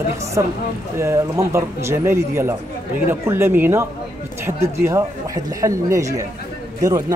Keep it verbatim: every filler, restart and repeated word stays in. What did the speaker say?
غادي يخسر المنظر الجمالي ديالها. بغينا كل مهنة يتحدد لها واحد الحل ناجع. داروا عندنا.